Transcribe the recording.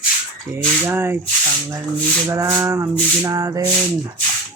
Okay guys, hanggang dito na lang ang video natin.